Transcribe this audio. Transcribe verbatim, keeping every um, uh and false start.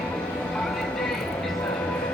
Holiday, it's a.